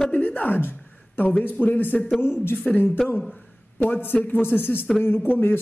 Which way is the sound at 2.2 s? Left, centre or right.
Left.